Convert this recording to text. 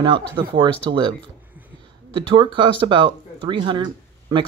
Out to the forest to live. The tour cost about 300.